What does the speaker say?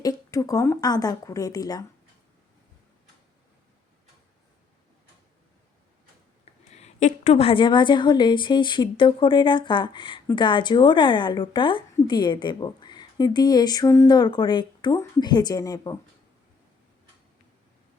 একটু কম আদা কুড়ে দিলাম। একটু ভাজা ভাজা হলে সেই সিদ্ধ করে রাখা গাজর আর আলুটা দিয়ে দেব। দিয়ে সুন্দর করে একটু ভেজে নেব।